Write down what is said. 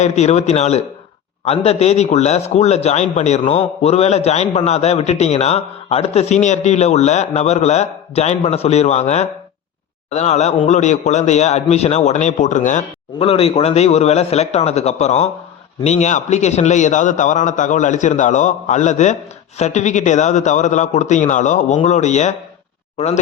2024 அந்த தேதிக்குள்ளே ஸ்கூலில் ஜாயின் பண்ணிடணும். ஒருவேளை ஜாயின் பண்ணாத விட்டுட்டீங்கன்னா அடுத்த சீனியாரிட்டியில் உள்ள நபர்களை ஜாயின் பண்ண சொல்லிடுவாங்க. அதனால் உங்களுடைய குழந்தைய அட்மிஷனை உடனே போட்டுருங்க. உங்களுடைய குழந்தை ஒருவேளை செலக்ட் ஆனதுக்கப்புறம் நீங்கள் அப்ளிகேஷனில் ஏதாவது தவறான தகவல் அளிச்சிருந்தாலோ அல்லது சர்டிஃபிகேட் ஏதாவது தவறுதலாக கொடுத்தீங்கனாலோ உங்களுடைய குழந்தை.